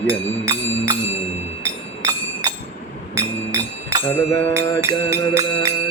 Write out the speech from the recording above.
Nataraja Nataraja.